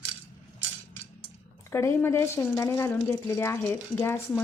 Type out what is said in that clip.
कढईमध्ये शेंगदाणे घालून घेतलेले आहेत. गॅस.